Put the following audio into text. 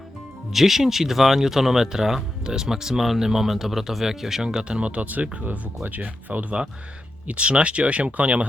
10,2 Nm to jest maksymalny moment obrotowy, jaki osiąga ten motocykl w układzie V2 i 13,8 konia.